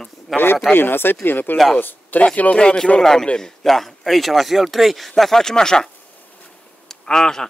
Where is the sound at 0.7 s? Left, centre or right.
Left.